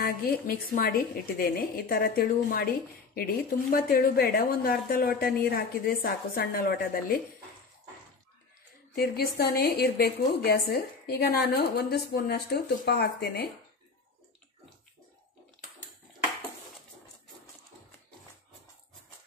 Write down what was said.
Mix ಮಾಡಿ ಇಟ್ಟಿದ್ದೇನೆ. ಈ ತರ ತೆಳುವು ಮಾಡಿ ಇಡಿ, ತುಂಬಾ ತೆಳು ಬೇಡ, ಒಂದು ಅರ್ಧ ಲೋಟ ನೀರು ಹಾಕಿದ್ರೆ ಸಾಕು. ಸಣ್ಣ ಲೋಟದಲ್ಲಿ ತಿರ್ಗಿಸ್ತಾನೆ ಇರಬೇಕು ಗ್ಯಾಸ್. ಈಗ ನಾನು 1 ಸ್ಪೂನ್ನಷ್ಟು ತುಪ್ಪ ಹಾಕ್ತೇನೆ.